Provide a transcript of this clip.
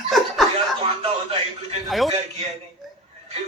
प्यार तो अंधा होता है, तुझे तो प्यार किया नहीं। फिर।